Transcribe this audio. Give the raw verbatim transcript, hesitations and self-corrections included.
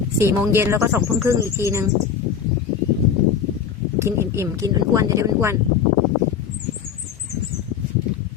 สี่โมงเย็นแล้วก็สองทุ่มครึ่งอีกทีหนึ่ง กินอิ่มๆ กินอ้วนๆจะได้อ้วนๆ